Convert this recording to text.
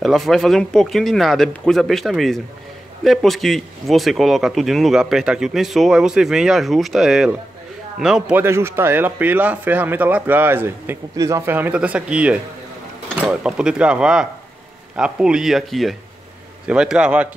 Ela vai fazer um pouquinho de nada, é coisa besta mesmo. Depois que você coloca tudo no lugar, aperta aqui o tensor, aí você vem e ajusta ela. Não pode ajustar ela pela ferramenta lá atrás, ó. Tem que utilizar uma ferramenta dessa aqui, ó. Para poder travar a polia aqui, ó. Você vai travar aqui.